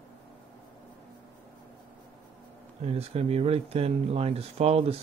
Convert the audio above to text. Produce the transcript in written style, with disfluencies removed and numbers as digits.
And it's going to be a really thin line. Just follow the